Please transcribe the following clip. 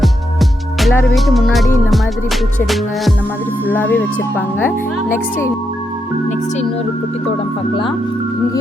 எல்லார் வீட்டு முன்னாடி இந்த மாதிரி பூச்செடிங்க அந்த மாதிரி ஃபுல்லாகவே வச்சுருப்பாங்க. நெக்ஸ்ட்டு இன்னொரு குட்டி தோட்டம் பார்க்கலாம். இங்கேயும்.